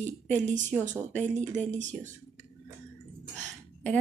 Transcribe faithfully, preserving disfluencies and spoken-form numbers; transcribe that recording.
Delicioso, deli, delicioso. Era.